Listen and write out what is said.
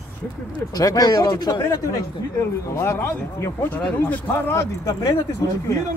Čekaj, bre, pa Čekaj, jel hoćete da predate ili nećete? Jel hoćete da uzmete? Šta radi? Da predate zvučnik ili ne?